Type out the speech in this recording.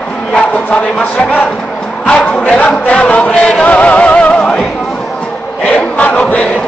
Y a costa de machacar al currelante, al obrero, en manos de